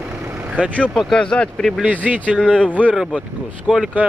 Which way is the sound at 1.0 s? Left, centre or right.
Centre.